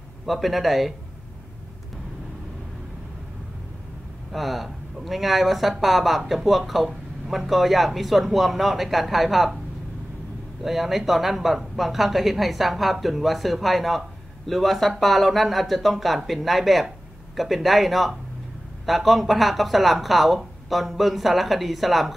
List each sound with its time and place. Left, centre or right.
0.3 s speech: centre
4.3 s speech: centre
10.6 s speech: centre